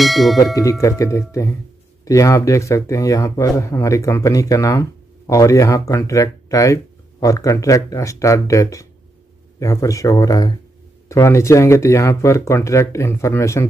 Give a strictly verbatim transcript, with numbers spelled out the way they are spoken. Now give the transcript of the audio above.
के ऊपर क्लिक करके देखते हैं। तो यहाँ आप देख सकते हैं यहाँ पर हमारी कंपनी का नाम और यहाँ कॉन्ट्रैक्ट टाइप और contract start date यहाँ पर शो हो रहा है। थोड़ा नीचे आएंगे तो यहाँ पर कॉन्ट्रैक्ट इन्फॉर्मेशन।